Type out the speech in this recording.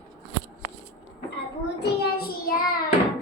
Abuti Asia.